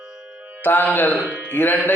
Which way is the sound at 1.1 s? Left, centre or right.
Right.